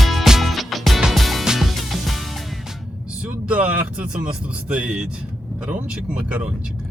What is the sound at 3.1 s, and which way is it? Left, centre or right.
Vehicle, centre.